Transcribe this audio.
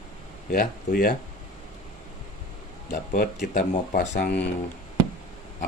Ya, tuh ya. Dapat, kita mau pasang.